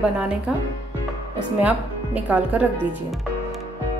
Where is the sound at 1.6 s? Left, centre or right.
Centre.